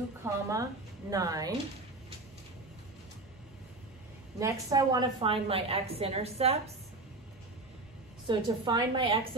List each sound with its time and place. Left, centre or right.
0.2 s a woman's voice: centre
4.4 s a woman's voice: centre
8.3 s a woman's voice: centre